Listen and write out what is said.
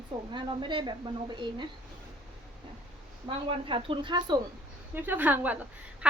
ส่งนะเราไม่ได้แบบมโนไปเองนะ บางวันขาดทุนค่าส่งไม่ใช่บางวันหรอก